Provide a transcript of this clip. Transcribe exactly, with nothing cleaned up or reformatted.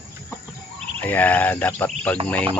Kaya dapat pag may